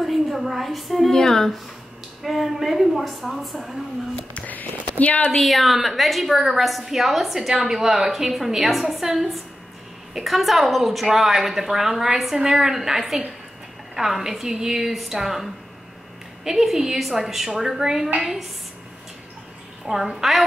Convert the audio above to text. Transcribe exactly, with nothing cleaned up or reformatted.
Putting the rice in it. Yeah. And maybe more salsa, I don't know. Yeah, the um, veggie burger recipe, I'll list it down below. It came from the Esselsons. It comes out a little dry with the brown rice in there, and I think um, if you used, um, maybe if you used like a shorter grain rice, or I